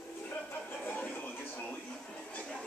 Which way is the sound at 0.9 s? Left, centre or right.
Left.